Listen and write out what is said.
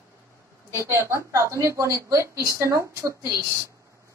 দেখো এখন প্রাথমিক গণিত বইয়ের পৃষ্ঠা নং 36।